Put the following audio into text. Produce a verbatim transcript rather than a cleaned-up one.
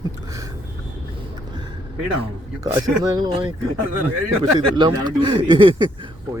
പെയ്ഡാണോ? കാശ് ഞങ്ങൾ വാങ്ങിക്കും, പക്ഷെ ഇതെല്ലാം. ഇതാണ് ഡ്യൂട്ടി. ഓ.